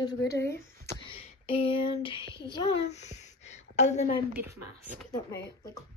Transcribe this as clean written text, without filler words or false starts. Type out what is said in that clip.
Have a great day. And yeah, other than my beautiful mask that my like.